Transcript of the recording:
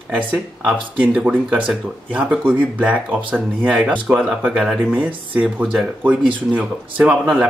ऐसे आप screen recording कर सकते हो। यहाँ पे कोई भी ब्लैक ऑप्शन नहीं आएगा। उसके बाद आपका गैलरी में सेव हो जाएगा, कोई भी इशू नहीं होगा। सेम अपना।